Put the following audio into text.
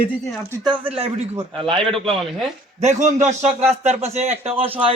তুই তাড়াতাড়ি লাইভে ঢুকে পড়। লাইভে ঢুকলাম আমি। হ্যাঁ। দেখুন দর্শক, রাস্তার পাশে একটা অসহায়।